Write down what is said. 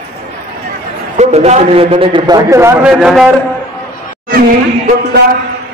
सभी से निवेदन है, कृपया आगे बढ़ते जाएं।